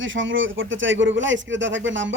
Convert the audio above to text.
সংগ্রহ করতে চাই গরুগুলা, স্ক্রিনে দেওয়া থাকবে নাম্বার।